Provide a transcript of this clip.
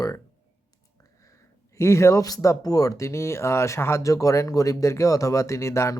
He helps the poor, তিনি সাহায্য করেন গরিবদেরকে অথবা তিনি দান।